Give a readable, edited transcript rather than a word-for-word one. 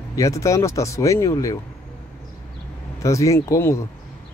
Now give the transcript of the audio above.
Ya te está dando hasta sueño, Leo. Estás bien cómodo.